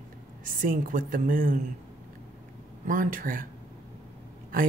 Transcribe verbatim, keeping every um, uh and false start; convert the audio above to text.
Sync with the moon. Mantra. I